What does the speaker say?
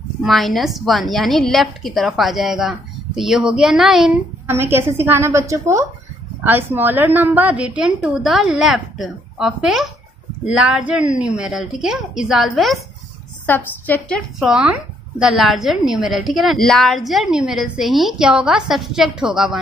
Minus 1, यानी left की तरफ आ जाएगा। तो ये हो गया 9। हमें कैसे सिखाना बच्चों को? A smaller number written to the left of a larger numeral, ठीक है, is always subtracted from the larger numeral, ठीक है ना। लार्जर न्यूमेरल से ही क्या होगा? सब्सट्रैक्ट होगा 1।